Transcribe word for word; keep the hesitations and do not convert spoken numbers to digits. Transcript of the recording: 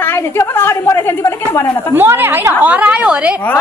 आएन, त्यो पनि अगाडि मरेको थियो, तिमीले किन भनेन त? मरे होइन, हरायो अरे।